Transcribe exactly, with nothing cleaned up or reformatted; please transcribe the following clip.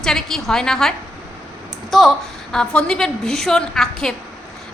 ফিউচারে কি হয় না হয়। তো ফন্দীপের ভীষণ আক্ষেপ।